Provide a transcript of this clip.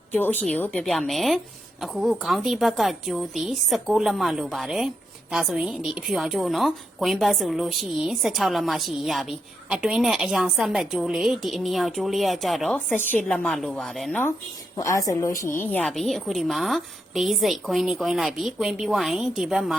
ကြိုးအရှည်ကိုပြောပြမယ်အခုခေါင်းသီးဘက်ကကြိုးသည်19လက်မလိုပါတယ်ဒါဆိုရင်ဒီအဖြူရောင်ကြိုးနော်ကွင်းဘက်ဆိုလို့ရှိရင်16လက်မရှိရင်ရပြီ။အတွင်းနဲ့အရောင်ဆက်မဲ့ကြိုးလေးဒီအနီရောင်ကြိုးလေးကကြတော့18လက်မလိုပါတယ်နော်ဟိုအဲဆိုလို့ရှိရင်ရပြီ။အခုဒီမှာလေးစိတ်ခွင်းလေးကွင်းလိုက်ပြီ။ကွင်းပြီးသွားရင်ဒီဘက်မှာ